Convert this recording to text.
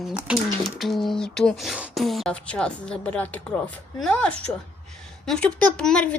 Ту-ту-ту. Час забирати кров. Ну а що? Ну, щоб ти помер від.